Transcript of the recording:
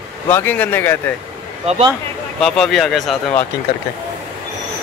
Walking करने गए थे। पापा भी आ गए साथ में वॉकिंग करके।